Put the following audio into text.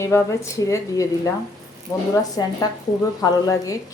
এভাবে ছিঁড়ে দিয়ে দিলাম। বন্ধুরা, সেন্টটা খুবই ভালো লাগে।